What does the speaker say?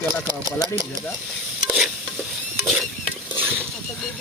પહેલાં પલાળી લીધા હતા.